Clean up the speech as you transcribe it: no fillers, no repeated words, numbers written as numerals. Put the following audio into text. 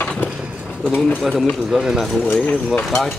Todo mundo não corta muitos olhos na rua aí, uma parte.